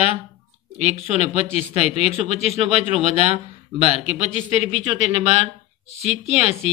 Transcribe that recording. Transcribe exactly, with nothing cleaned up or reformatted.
એકસો ને પચીસ થાય. તો એકસો પચીસનો પાંચડો બધા બાર, કે પચીસ તેરી પિચોતેર ને બાર સિત્યાસી.